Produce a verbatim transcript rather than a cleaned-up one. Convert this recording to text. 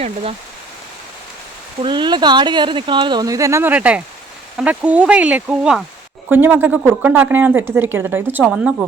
ഉണ്ട്. ഫുള്ള് കാട് കയറി നിൽക്കണ പോലെ തോന്നുന്നു. ഇതെന്നാന്ന് പറയട്ടെ, നമ്മുടെ കൂവയില്ലേ, കൂവ. കുഞ്ഞു മക്കൾക്ക് കുറുക്കുണ്ടാക്കണേ ഞാൻ തെറ്റിദ്ധരിക്കരുത് കേട്ടോ. ഇത് ചുവന്ന കൂവ.